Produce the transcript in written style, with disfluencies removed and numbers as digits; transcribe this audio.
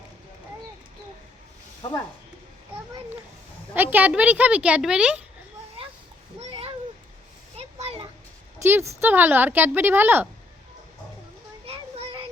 খাবা? এই ক্যাডবেরি খাবি? ক্যাডবেরি চিপস তো ভালো, আর ক্যাডবেরি ভালো।